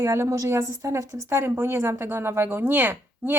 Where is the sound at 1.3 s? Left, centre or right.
Right.